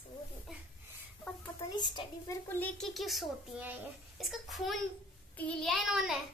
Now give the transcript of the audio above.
और पता नहीं टेडी बेयर को लेके क्यों सोती हैं ये, इसका खून पी लिया इन्होंने।